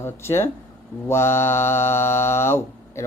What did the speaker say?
হচ্ছে ওয়াও।